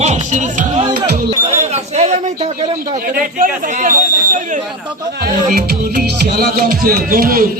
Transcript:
খেলা জমছে, জমুক।